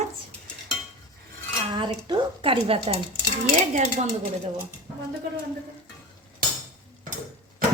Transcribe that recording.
আর একটু কারি পাতা দিয়ে গ্যাস বন্ধ করে দেবো। বন্ধ করো, বন্ধ করো।